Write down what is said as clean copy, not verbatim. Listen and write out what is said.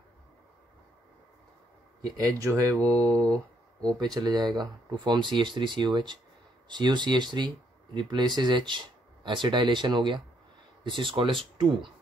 ये H जो है वो O पे चले जाएगा to form CH3COH, COCH3 replaces H, acetylation हो गया। This is called as 2।